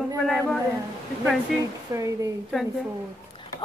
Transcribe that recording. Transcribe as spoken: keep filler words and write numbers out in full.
When I bought it, it's twenty. Next week, Friday, twenty-fourth.